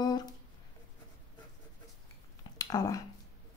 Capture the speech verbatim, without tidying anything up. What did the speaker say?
Ala.